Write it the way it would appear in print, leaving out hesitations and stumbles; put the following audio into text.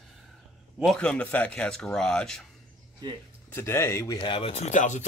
Welcome to Fatcat's Garage. Yeah. Today we have a 2013.